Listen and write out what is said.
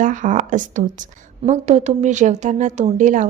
हा असतोच. मग तो तुम्ही जेवताना तोंडी लावला.